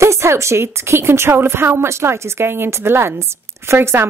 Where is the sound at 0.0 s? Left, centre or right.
Right.